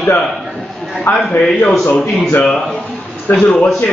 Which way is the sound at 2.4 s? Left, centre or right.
Centre.